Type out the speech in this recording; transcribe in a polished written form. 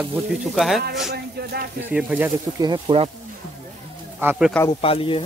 बुझ भी चुका है। इसे भैया देख चुके हैं पूरा आग पर काबू पा लिए हैं।